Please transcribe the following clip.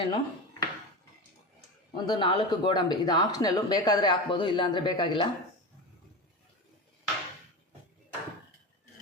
ಒಂದು 4 ಗೋಡಂಬಿ, ಇದು ಆಪ್ಷನಲ್ಲು, ಬೇಕಾದರೆ ಹಾಕ್ಬೋದು, ಇಲ್ಲಾಂದರೆ ಬೇಕಾಗಿಲ್ಲ.